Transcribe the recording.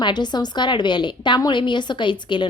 माझे संस्कार आडवे आले, त्यामुळे मी असं काहीच केलं.